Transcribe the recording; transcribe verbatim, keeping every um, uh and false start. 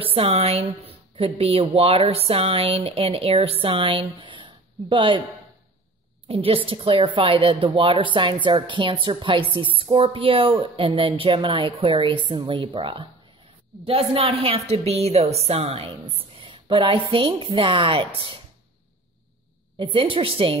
Sign, could be a water sign and air sign, but, and just to clarify that the water signs are Cancer, Pisces, Scorpio, and then Gemini, Aquarius, and Libra. Does not have to be those signs, but I think that it's interesting.